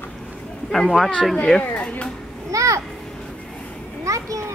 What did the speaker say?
I'm watching you. No. Not getting.